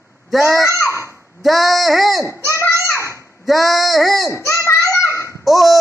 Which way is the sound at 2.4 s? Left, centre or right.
Left.